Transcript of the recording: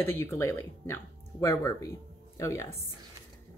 The ukulele. Now, where were we? Oh yes.